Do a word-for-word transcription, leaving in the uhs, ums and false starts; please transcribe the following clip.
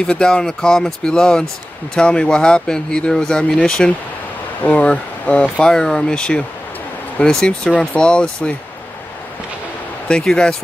Leave it down in the comments below and, and tell me what happened. Either it was ammunition or a firearm issue. But it seems to run flawlessly. Thank you guys for